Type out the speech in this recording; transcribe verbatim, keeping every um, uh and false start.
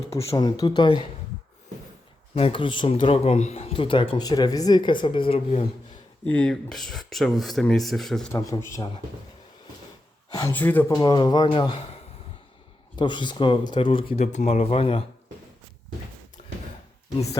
Odpuszczony tutaj. Najkrótszą drogą tutaj jakąś rewizyjkę sobie zrobiłem i przewód w te miejsce wszedł w tamtą ścianę. Drzwi do pomalowania. To wszystko, te rurki do pomalowania. Nic.